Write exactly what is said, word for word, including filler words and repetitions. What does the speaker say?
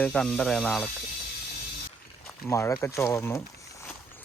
കണ്ടറിയാം നാളേക്ക്. മഴയൊക്കെ ചോർന്നു.